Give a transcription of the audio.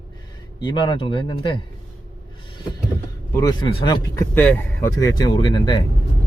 2만원 정도 했는데 모르겠습니다. 저녁 피크 때 어떻게 될지는 모르겠는데.